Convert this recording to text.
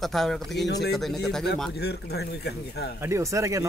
ᱠᱟᱛᱷᱟ ᱠᱟᱛᱮ ᱜᱮ ᱤᱧ ᱥᱮᱫ ᱠᱷᱚᱱ ᱫᱚ ᱤᱱᱟᱹ ᱠᱟᱛᱷᱟ ᱜᱮ ᱢᱟ᱾ ᱟᱹᱰᱤ ᱩᱥᱟᱹᱨᱟ ᱜᱮ᱾